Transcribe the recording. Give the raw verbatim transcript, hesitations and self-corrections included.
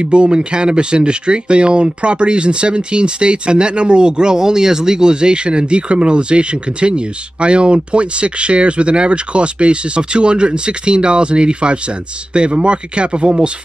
Boom in cannabis industry. They own properties in seventeen states, and that number will grow only as legalization and decriminalization continues. I own zero point six shares with an average cost basis of two hundred sixteen dollars and eighty-five cents. They have a market cap of almost